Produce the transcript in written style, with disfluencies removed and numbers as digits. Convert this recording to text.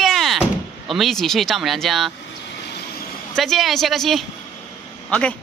我们一起去丈母娘家。再见，谢个心。OK。